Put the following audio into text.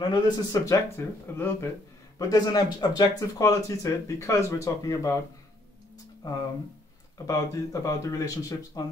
I know this is subjective a little bit, but there's an objective quality to it because we're talking about the relationships on.